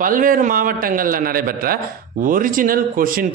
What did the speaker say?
பல்வேறு மாவட்டங்களில் நடைபெற்ற ஒரிஜினல் கொஷின்.